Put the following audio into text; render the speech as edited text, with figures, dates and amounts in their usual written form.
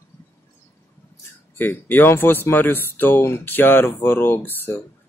Ok, eu am fost Marius Stone, chiar vă rog să